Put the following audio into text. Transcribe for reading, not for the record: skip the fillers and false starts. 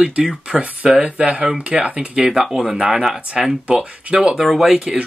Do prefer their home kit. I think I gave that one a 9 out of 10, but do you know what? Their away kit is